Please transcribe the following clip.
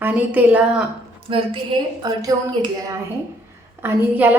आणि तेलावरती हे ठेवून घेतलेलं आहे आणि याला.